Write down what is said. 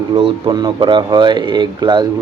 উৎপন্ন করা হয়। এই গ্লাসগুলো।